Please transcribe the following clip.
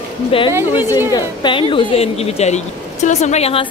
Belt loose है इनका, pant loose है इनकी बेचारी की। चलो समरा यहाँ।